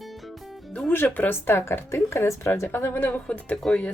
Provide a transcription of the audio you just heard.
Дуже проста картинка, насправді, але вона виходить такою.